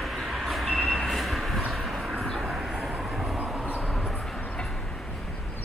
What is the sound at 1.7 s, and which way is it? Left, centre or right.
Vehicle, centre.